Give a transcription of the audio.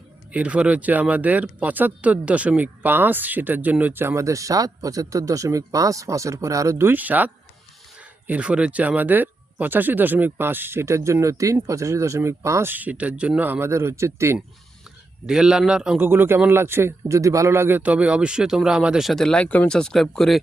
এরপর হচ্ছে আমাদের 75.5, সেটার জন্য হচ্ছে আমাদের 7, 75.5, পাঁচের পরে আরও 2, 7। এরপর হচ্ছে আমাদের 85.5, সেটার জন্য 3, 85.5, সেটার জন্য আমাদের হচ্ছে 3। ডিয়ার লার্নার, অঙ্কগুলো কেমন লাগছে? যদি ভালো লাগে তবে অবশ্যই তোমরা আমাদের সাথে like, comment, subscribe করে।